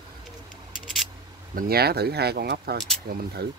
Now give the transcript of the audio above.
Mình nhá thử hai con ốc thôi rồi mình thử.